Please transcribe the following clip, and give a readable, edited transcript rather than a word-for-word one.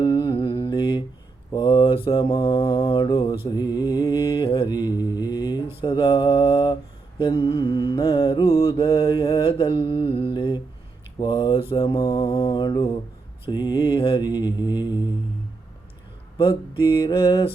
ವಾಸ ಮಾಡು ಶ್ರೀಹರಿ, ಸದಾ ಎನ್ನ ಹೃದಯದಲ್ಲಿ ವಾಸ ಮಾಡು ಶ್ರೀಹರಿ. ಭಕ್ತಿರಸ.